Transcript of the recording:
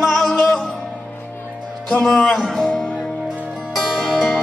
My love, come around.